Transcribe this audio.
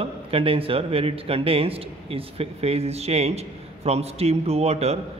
Condenser, where it condensed, its phase is changed from steam to water.